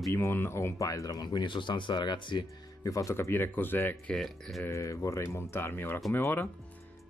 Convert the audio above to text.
Beemon o un Paildramon. Quindi in sostanza, ragazzi, vi ho fatto capire cos'è che vorrei montarmi ora come ora.